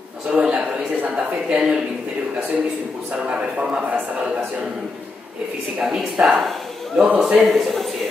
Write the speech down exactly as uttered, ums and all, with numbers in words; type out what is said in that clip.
Nosotros en la provincia de Santa Fe este año el Ministerio de Educación quiso impulsar una reforma para hacer la educación física mixta. Los docentes se opusieron.